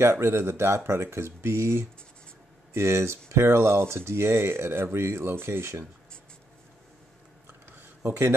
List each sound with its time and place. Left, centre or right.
0.0 s speech: right
8.0 s speech: right